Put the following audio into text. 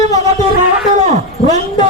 మొదటి రౌండ్లో 2.